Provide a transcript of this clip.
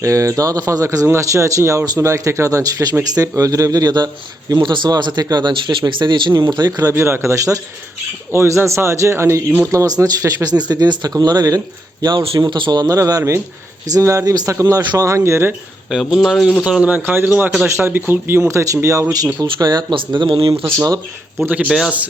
Daha da fazla kızgınlaşacağı için yavrusunu belki tekrardan çiftleşmek isteyip öldürebilir ya da yumurtası varsa tekrardan çiftleşmek istediği için yumurtayı kırabilir arkadaşlar. O yüzden sadece hani yumurtlamasını, çiftleşmesini istediğiniz takımlara verin. Yavrusu yumurtası olanlara vermeyin. Bizim verdiğimiz takımlar şu an hangileri? Bunların yumurtalarını ben kaydırdım arkadaşlar. Bir yumurta için, bir yavru için kuluçkaya yatmasın dedim. Onun yumurtasını alıp buradaki beyaz